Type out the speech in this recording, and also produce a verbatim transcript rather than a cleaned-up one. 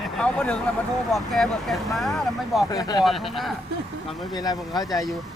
เอามาถึงแล้วมาโทรบอกแกบอกแกมาแล้วไม่บอกแกก่อนข้างหน้า มันไม่เป็นไรผมเข้าใจอยู่